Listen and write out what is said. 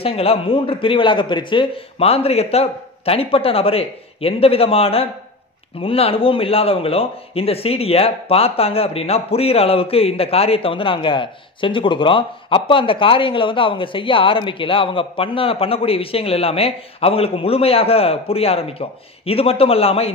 விஷயங்களை மூன்று பிரிவுகளாக பிரித்து மாந்திரிகத்தை தனிப்பட்ட நபரே எந்த விதமான முன்ன அனுபவம் இல்லாதவங்களும் இந்த சீடியை பார்த்தாங்க அப்படின்னா புரிகிற அளவுக்கு இந்த காரியத்தை வந்து நாங்கள் செஞ்சு கொடுக்குறோம். அப்போ அந்த காரியங்களை வந்து அவங்க செய்ய ஆரம்பிக்கல, அவங்க பண்ணக்கூடிய விஷயங்கள் எல்லாமே அவங்களுக்கு முழுமையாக புரிய ஆரம்பிக்கும். இது மட்டும் இல்லாமல்.